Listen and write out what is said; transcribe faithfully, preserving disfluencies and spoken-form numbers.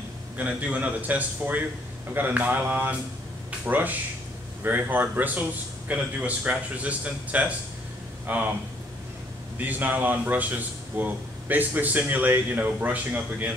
I'm gonna do another test for you. I've got a nylon brush, very hard bristles. Gonna do a scratch resistant test. Um, these nylon brushes will basically simulate, you know, brushing up against